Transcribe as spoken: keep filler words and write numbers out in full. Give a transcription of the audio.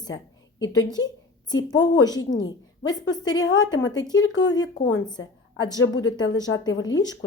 І тоді ці погожі дні ви спостерігатимете тільки у віконце, адже будете лежати в ліжку.